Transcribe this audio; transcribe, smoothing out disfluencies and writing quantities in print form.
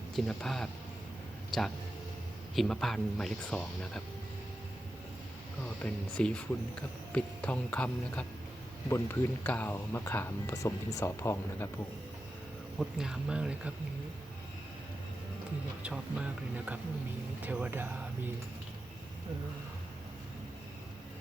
จินภาพ จาก หิมพานต์หมายเลข2นะครับ ก็เป็นสีฝุ่นครับปิดทองคำนะครับ บนพื้นกาวมะขามผสมดินสอพองนะครับผม งดงามมากเลยครับนี้ ที่เราชอบมากเลยนะครับ มีเทวดามี